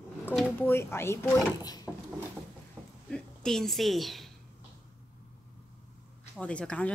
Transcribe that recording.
高杯、矮杯，電視，我哋就揀咗。